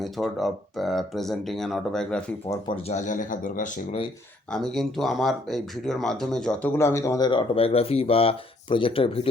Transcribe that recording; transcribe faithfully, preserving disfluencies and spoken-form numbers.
Method of presenting an autobiography, পরপর যা যা লেখা দরকার সেগুলোই আমি কিন্তু আমার এই ভিডিওর মাধ্যমে যতগুলো আমি তোমাদের অটোবায়োগ্রাফি বা প্রজেক্টের ভিডিও।